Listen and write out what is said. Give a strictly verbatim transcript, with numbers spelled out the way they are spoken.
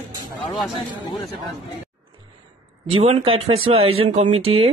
আৰু আছে, বহুত আছে ভাল। জীৱন কাইট ফেষ্টিভেল আয়োজন কমিটিয়ে।